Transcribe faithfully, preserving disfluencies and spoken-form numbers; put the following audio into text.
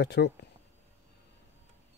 Set up.